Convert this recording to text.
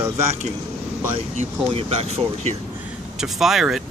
Vacuum by you pulling it back forward here. To fire it,